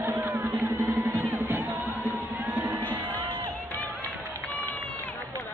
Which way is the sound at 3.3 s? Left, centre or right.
Left.